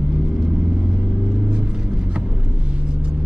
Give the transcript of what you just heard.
(no speech)